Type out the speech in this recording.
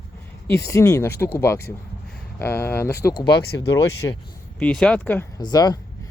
І в ціні на штуку баксів. На штуку баксів дорожче 50 за.